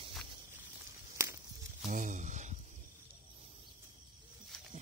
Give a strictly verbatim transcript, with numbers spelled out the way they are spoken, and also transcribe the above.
เออ